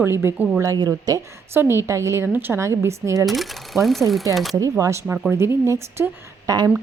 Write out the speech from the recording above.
ತೊಳಿಬೇಕು, ಹುಳ ಇರುತ್ತೆ. ಸೊ ನೀಟಾಗಿ ಇಲ್ಲಿ ನಾನು ಚೆನ್ನಾಗಿ ಬಿಸಿನೀರಲ್ಲಿ ಒಂದು ಸರಿ ಬಿಟ್ಟು ಎರಡು ಸರಿ ವಾಶ್ ಮಾಡ್ಕೊಂಡಿದ್ದೀನಿ. Next time.